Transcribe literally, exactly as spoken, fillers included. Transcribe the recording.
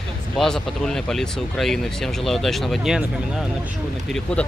База патрульной полиции Украины. Всем желаю удачного дня. Напоминаю, на пешеходных переходах.